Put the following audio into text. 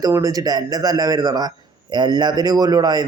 വീണ് വെച്ചിട്ട് എന്നെ തല്ലാൻ വരുന്നടാ. എല്ലാത്തിനും കൊല്ലൂടാ.